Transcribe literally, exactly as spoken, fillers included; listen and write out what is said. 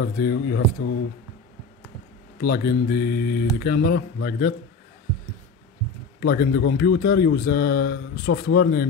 You have to plug in the, the camera like that. Plug in the computer, use a software named.